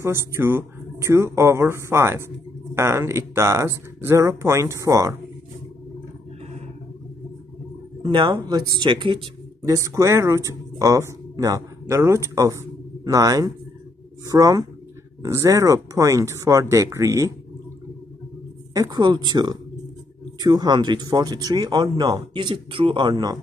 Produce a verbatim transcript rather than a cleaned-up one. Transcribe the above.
Equals to two over five, and it does zero point four. Now let's check it. The square root of, now the root of nine from zero point four degree equal to two hundred forty-three or no? Is it true or no?